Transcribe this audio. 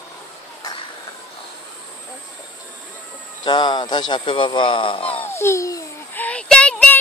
자, 다시 앞에 봐봐.